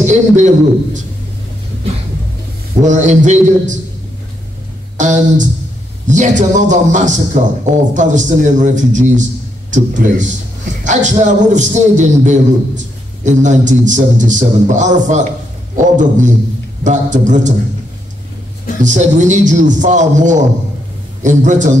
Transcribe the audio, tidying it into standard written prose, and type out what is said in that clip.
In Beirut were invaded, and yet another massacre of Palestinian refugees took place. Actually, I would have stayed in Beirut in 1977, but Arafat ordered me back to Britain. He said, "We need you far more in Britain."